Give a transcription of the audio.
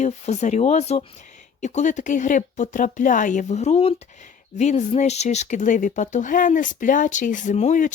фузаріозу. І коли такий гриб потрапляє в ґрунт, він знищує шкідливі патогени, сплячі і зимуючі.